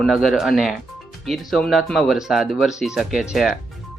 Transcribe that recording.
ભાવનગર અને ગીર સોમનાથમાં વરસાદ વરસી શકે છે.